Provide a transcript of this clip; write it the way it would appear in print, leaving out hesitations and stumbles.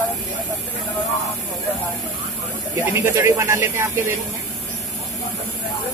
कितनी कचौड़ी बना लेते हैं आपके दिन में?